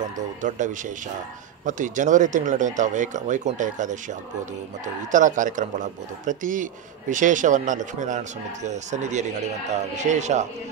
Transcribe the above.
ಒಂದು ದೊಡ್ಡ ವಿಶೇಷ. ಮತ್ತು ಈ ಜನವರಿ ತಿಂಗಳು ನಡೆಯುವಂಥ ವೈಕುಂಠ ಏಕಾದಶಿ ಆಗ್ಬೋದು ಮತ್ತು ಇತರ ಕಾರ್ಯಕ್ರಮಗಳಾಗ್ಬೋದು, ಪ್ರತಿ ವಿಶೇಷವನ್ನು ಲಕ್ಷ್ಮೀನಾರಾಯಣ ಸ್ವಾಮಿ ಸನ್ನಿಧಿಯಲ್ಲಿ ನಡೆಯುವಂಥ ವಿಶೇಷ.